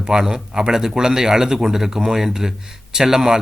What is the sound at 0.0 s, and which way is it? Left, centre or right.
Speech, centre.